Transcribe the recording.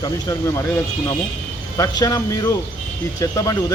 కమిషనర్కి మేము అడగదలుచుకున్నాము, తక్షణం మీరు ఈ చెత్తబండి.